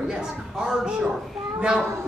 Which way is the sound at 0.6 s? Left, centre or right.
Centre.